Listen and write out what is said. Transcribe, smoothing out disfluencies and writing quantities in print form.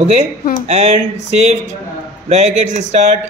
Okay, and shift brackets start.